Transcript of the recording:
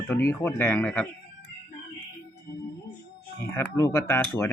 ตัวนี้โคตรแรงเลยครับ นี่ครับ ลูกก็ตาสวย